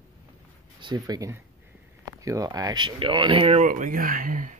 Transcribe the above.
See if we can get a little action going here. What we got here?